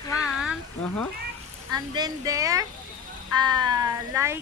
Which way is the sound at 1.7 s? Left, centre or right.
Centre.